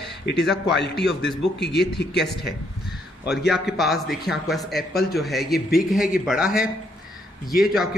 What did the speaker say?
It is a quality of this book कि ये thickest है। और ये आपके पास देखिए, आपके पास एप्पल जो है ये बिग है, ये बड़ा है। ये जो आपके